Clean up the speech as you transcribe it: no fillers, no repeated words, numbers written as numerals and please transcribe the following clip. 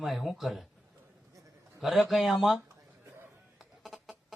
શું કરે કરે કઈ આમાં?